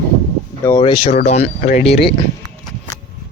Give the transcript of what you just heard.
Davaleshwar Don ready ರೀ.